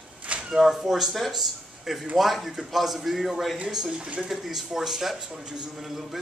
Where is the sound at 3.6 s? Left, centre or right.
Centre.